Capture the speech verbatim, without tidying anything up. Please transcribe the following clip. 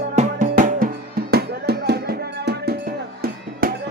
नावाने, जलक राजाच्या नावाने.